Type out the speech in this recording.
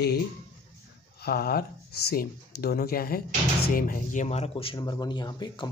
They are same, दोनों क्या है, सेम है। ये हमारा क्वेश्चन नंबर 1 यहाँ पे।